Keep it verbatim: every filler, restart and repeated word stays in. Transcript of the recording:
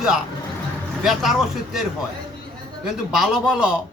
ব্যথার ওষুধ তৈরি হয়, কিন্তু ভালো ভালো।